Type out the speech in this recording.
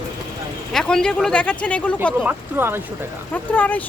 এখন যেগুলো দেখাচ্ছেন এগুলো কত? মাত্র 250 টাকা। মাত্র 250।